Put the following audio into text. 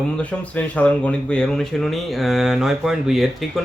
নবম দশম শ্রেণীর সাধারণ গণিত বইয়ের অনুশীলনী 9.2 এর।